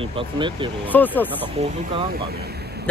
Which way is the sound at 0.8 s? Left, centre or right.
Centre.